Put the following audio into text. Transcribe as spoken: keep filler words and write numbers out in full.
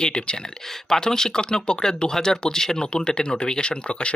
YouTube channel. প্রাথমিক শিক্ষক নিয়োগ প্রক্রিয়া দু হাজার পঁচিশের নতুন টেটের নোটিফিকেশন প্রকাশের।